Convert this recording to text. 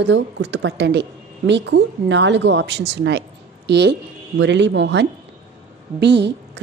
గుర్తుపట్టండి. మీకు 4 ఆప్షన్స్ ఉన్నాయి. A Muralimohan, B.